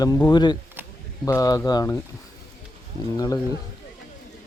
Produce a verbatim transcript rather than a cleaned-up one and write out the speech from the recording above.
നിലമ്പൂർ ഭാഗമാണ്. നിങ്ങൾ.